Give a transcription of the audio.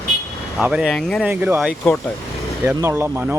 അവരെ എങ്ങനെയെങ്കിലും ആയിക്കോട്ടെ എന്നുള്ള.